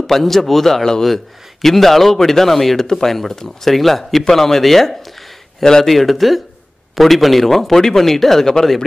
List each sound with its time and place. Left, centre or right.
0.0 s speech: centre
5.6 s speech: centre
5.9 s speech: centre